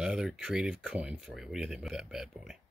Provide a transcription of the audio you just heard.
Another creative coin for you. What do you think about that bad boy?